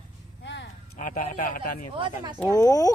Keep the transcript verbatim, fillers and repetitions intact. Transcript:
আটা আটা আটা নিয়ে। ও।